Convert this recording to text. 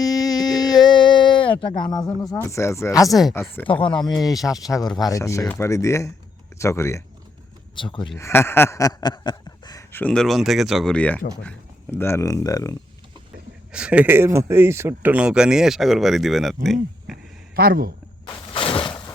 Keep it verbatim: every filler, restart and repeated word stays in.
দিয়ে একটা গান আছে না স্যার? আছে, আছে, আছে। আছে। আছে। তখন আমি এই সাত সাগর পাড়ি দিয়ে সাত সাগর পাড়ি দিয়ে চকরিয়া। চকরিয়া। সুন্দরবন থেকে চকরিয়া। চকরিয়া। দারুণ দারুণ। এর মধ্যে এই ছোট্ট নৌকা নিয়ে সাগর পাড়ি দিবেন আপনি? পারবো।